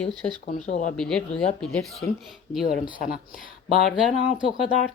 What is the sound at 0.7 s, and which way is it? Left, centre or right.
Speech, left.